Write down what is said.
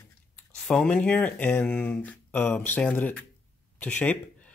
foam in here and sanded it to shape.